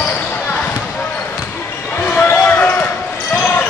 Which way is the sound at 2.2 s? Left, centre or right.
Left.